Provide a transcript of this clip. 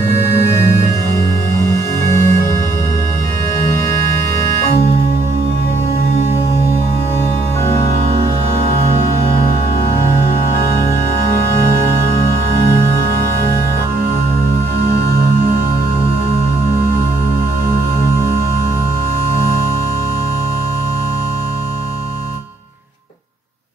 (no speech)